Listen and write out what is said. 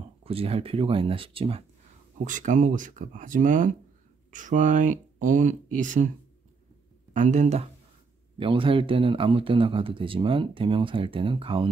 굳이 할 필요가 있나 싶지만 혹시 까먹었을까봐. 하지만 try on it은 안 된다. 명사일 때는 아무 때나 가도 되지만 대명사일 때는 가운데.